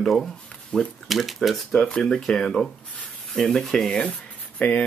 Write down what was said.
With the stuff in the candle, in the can, and.